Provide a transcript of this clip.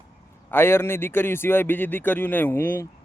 Irony દીકરીઓ સિવાય બીજી દીકરીઓને હું.